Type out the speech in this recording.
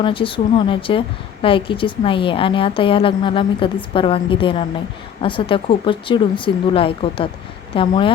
कोणाची सून होण्याच्या लायकीचीच नाही आहे आणि आता या लग्नाला मी कधीच परवानगी देणार नाही, असं त्या खूपच चिडून सिंधूला ऐकवतात. त्यामुळे.